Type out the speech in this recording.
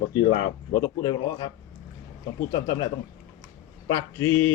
ผักชีลาวเราต้องพูดให้เพราะครับ ต้องพูดสั้นๆได้ต้อง ปลักชี